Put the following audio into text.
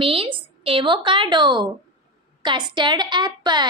Means avocado. Custard apple.